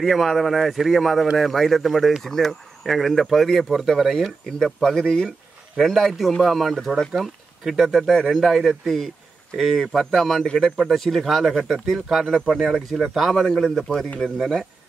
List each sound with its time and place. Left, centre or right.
0.0 s speech: centre